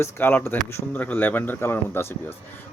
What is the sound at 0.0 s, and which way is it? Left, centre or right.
Speech, left.